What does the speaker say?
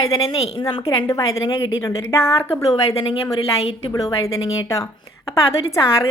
വഴുതനങ്ങ ഇന്ന് നമുക്ക് രണ്ട് വഴുതനങ്ങ കിട്ടിയിട്ടുണ്ട്. ഒരു ഡാർക്ക് ബ്ലൂ വഴുതനങ്ങയും ഒരു ലൈറ്റ് ബ്ലൂ വഴുതനങ്ങ കേട്ടോ. അപ്പോൾ അതൊരു ചാറ്.